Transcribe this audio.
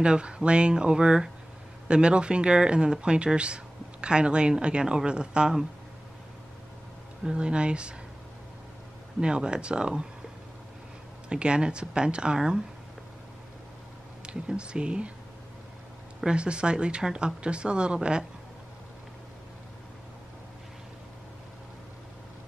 Of laying over the middle finger, and then the pointer's kind of laying again over the thumb. Really nice nail beds though. Again, it's a bent arm. You can see. Wrist is slightly turned up just a little bit.